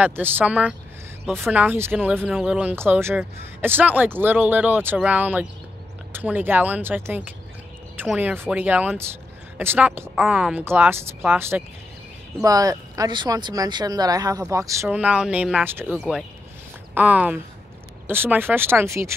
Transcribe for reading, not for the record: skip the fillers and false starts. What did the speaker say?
This summer, but for now he's gonna live in a little enclosure. It's not like little little, it's around like 20 gallons, I think. 20 or 40 gallons. It's not glass, it's plastic. But I just want to mention that I have a box turtle now named Master Oogway. This is my first time featuring.